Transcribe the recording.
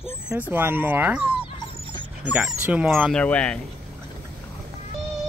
Here's one more. We got two more on their way.